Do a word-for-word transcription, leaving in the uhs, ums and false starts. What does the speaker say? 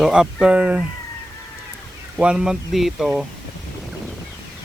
So after one month dito,